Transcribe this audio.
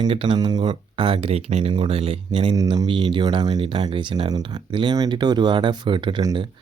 കിട്ടണമെന്നും ആഗ്രഹിക്കുന്നതിനും കൂടെ ഞാൻ ഇന്നും വീഡിയോ ഇടാൻ വേണ്ടിയിട്ട് ആഗ്രഹിച്ചിട്ടുണ്ടായിരുന്നു കേട്ടോ. ഇതിൽ ഞാൻ വേണ്ടിയിട്ട് ഒരുപാട് എഫേർട്ട് ഇട്ടിട്ടുണ്ട്.